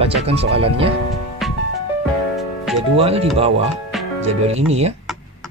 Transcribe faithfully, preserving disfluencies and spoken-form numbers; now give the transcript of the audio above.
Bacakan soalannya. Jadual di bawah, jadual ini ya.